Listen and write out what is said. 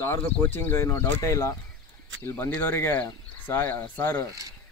ಸಾರ್ದು coaching ಏನು ಡೌಟೇ ಇಲ್ಲ. ಇಲ್ಲಿ ಬಂದಿದ್ದವರಿಗೆ ಸರ್.